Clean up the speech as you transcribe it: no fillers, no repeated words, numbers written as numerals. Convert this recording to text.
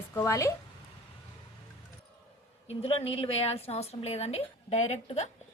వేసుకోవాలి. ఇందులో నీళ్లు వేయాల్సిన అవసరం లేదండి. డైరెక్ట్గా.